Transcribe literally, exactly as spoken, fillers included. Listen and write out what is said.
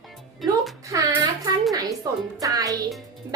ลูกค้าท่านไหนสนใจ